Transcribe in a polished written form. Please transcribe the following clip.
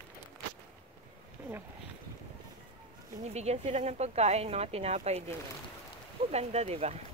Ano? Binibigyan sila ng pagkain, mga tinapay din. Oh, ganda, di ba?